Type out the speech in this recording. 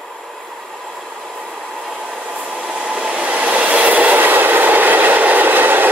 (no speech)